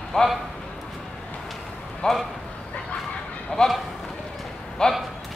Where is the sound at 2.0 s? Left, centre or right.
Left.